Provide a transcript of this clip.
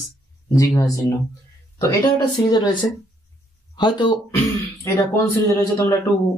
জিজ্ঞাসা চিহ্ন। তো এটা একটা সিরিজে রয়েছে, হয়তো এটা কোন সিরিজে রয়েছে তোমরা একটু।